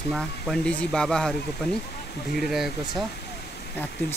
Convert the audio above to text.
मा पण्डितजी बाबाहरूको पनि भिड रहेको छ। यहाँ।